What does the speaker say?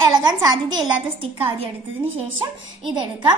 ഇളകാൻ സാധ്യതയില്ലാത്ത stick ആദ്യം എടുത്തതിന് ശേഷം ഇതെടുക്കാം.